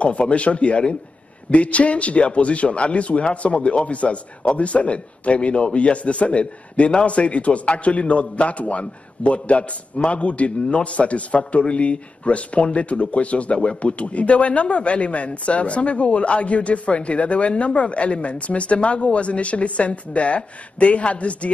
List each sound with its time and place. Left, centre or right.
0.0 s speech: left